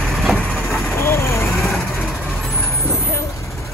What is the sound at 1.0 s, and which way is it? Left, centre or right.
Vehicle, left.